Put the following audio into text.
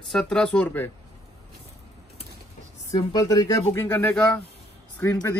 1700 रुपए। सिंपल तरीका है बुकिंग करने का, स्क्रीन पे।